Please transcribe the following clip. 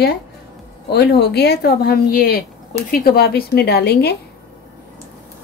Oil हो गया तो अब हम ये कुल्फ़ी कबाब इसमें डालेंगे।